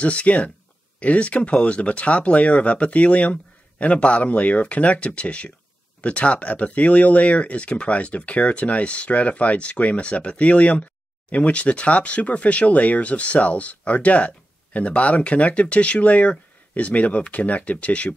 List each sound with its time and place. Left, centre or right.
0.0 s speech: left